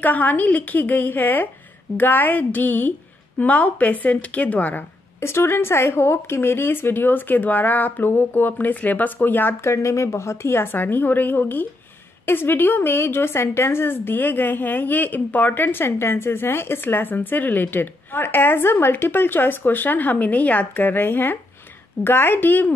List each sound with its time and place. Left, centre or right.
0.0 s speech: left
5.2 s a woman's voice: left
9.7 s a woman's voice: left